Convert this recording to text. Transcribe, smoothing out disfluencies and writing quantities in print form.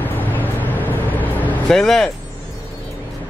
Say that.